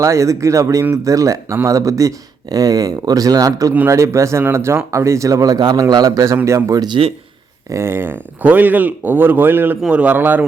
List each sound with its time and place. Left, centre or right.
0.0 s speech: right
3.8 s speech: right
6.1 s speech: right
7.7 s speech: right